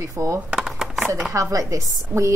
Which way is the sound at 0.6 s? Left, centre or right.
Centre.